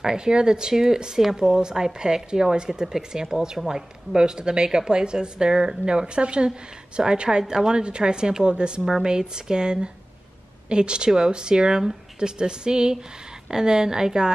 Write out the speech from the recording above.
All right, here are the two samples I picked. You always get to pick samples from like most of the makeup places. They're no exception. So I wanted to try a sample of this Mermade Skin H2O serum just to see. And then I got